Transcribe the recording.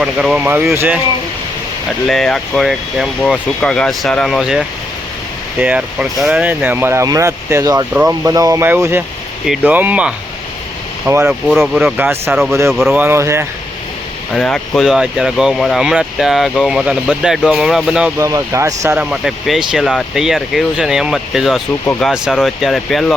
કરવામાં આવ્યું છે. એટલે આખો એક ટેમ્પો સૂકા ઘાસ સારાનો છે, તે અર્પણ કરે છે. ને અમારે હમણાં જ તે જો આ ડ્રોમ બનાવવામાં આવ્યું છે, એ ડોમમાં અમારે પૂરો પૂરો ઘાસ સારો બધો ભરવાનો છે. અને આખો જો અત્યારે ગૌ માતા હમણાં જ ત્યાં ગૌ માતાને બધા ડોમ હમણાં બનાવો, અમારે ઘાસ સારા માટે સ્પેશિયલ આ તૈયાર કર્યું છે. ને એમ જ તે જો આ સૂકો ઘાસ સારો અત્યારે પહેલો.